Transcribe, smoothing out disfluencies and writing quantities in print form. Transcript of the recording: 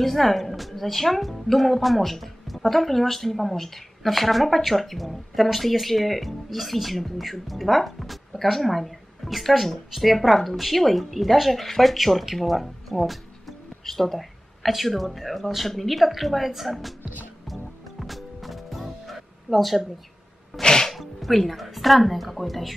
Не знаю, зачем, думала, поможет. Потом поняла, что не поможет. Но все равно подчеркиваю, потому что если действительно получу 2, покажу маме. И скажу, что я правда учила и даже подчеркивала. Вот, что-то. Отсюда вот волшебный вид открывается. Волшебный. Пыльно. Странное какое-то ощущение.